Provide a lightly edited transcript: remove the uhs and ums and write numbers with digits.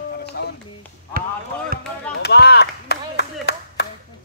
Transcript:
Coba.